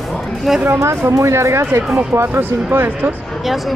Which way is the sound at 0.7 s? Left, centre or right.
Right.